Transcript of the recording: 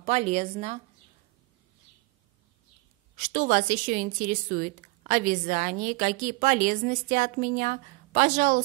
Полезно. Что вас еще интересует о вязании, какие полезности от меня? Пожалуйста.